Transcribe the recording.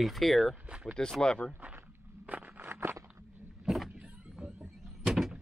Here with this lever.